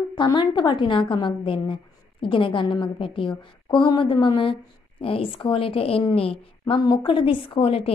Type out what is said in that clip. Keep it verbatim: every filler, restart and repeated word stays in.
තමන්ට වටිනාකමක් දෙන්න. ඉගෙන ගන්න මගේ පැටියෝ. කොහොමද මම ඉස්කෝලේට එන්නේ? මම මොකටද ඉස්කෝලේට?